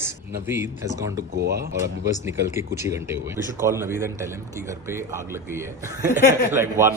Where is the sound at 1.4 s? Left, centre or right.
Right.